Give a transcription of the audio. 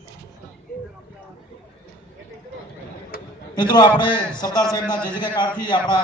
મિત્રો, આપણે સરદાર સાહેબના જય જયકારથી આપણા.